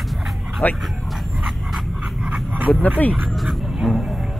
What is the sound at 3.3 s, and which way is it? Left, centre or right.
Speech, centre.